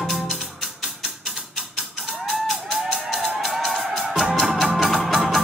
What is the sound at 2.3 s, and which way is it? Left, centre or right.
Music, centre.